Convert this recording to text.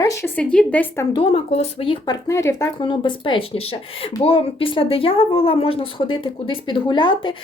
Краще сидіть десь там вдома коло своїх партнерів, так воно безпечніше. Бо після диявола можна сходити кудись підгуляти.